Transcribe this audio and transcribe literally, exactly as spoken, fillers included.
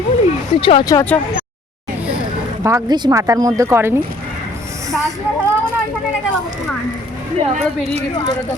তুই চ চ চ। ভাগ্যিস মাথার মধ্যে করেনি। আমরা বেরিয়ে গেছি।